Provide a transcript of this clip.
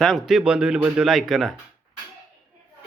सांगतोय बंद होईल बंद होईल, ऐक ना.